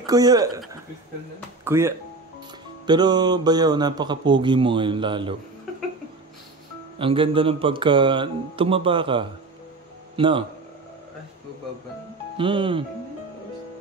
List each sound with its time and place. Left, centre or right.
0.0 s speech: centre
1.6 s speech: centre
7.0 s speech: centre
12.4 s speech: centre